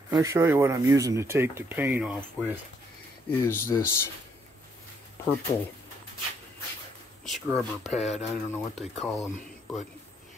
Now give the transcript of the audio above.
I'll show you what I'm using to take the paint off with is this purple scrubber pad. I don't know what they call them, but